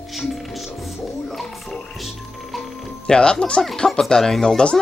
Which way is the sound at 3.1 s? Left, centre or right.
Left.